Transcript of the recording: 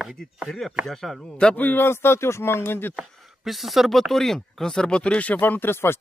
Gândit repede așa, nu? Dar păi am stat eu și m-am gândit. Păi să sărbătorim. Când sărbătorești ceva, nu trebuie să faci.